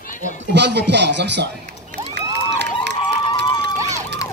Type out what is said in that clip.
A round of applause, I'm sorry.